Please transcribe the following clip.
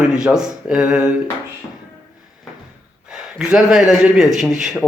Oynayacağız. Güzel ve eğlenceli bir etkinlik.